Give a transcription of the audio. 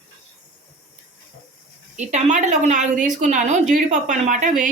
ఈ టమాటాలు ఒక 4 తీసుకున్నాను. జీడిపప్పు అనమాట.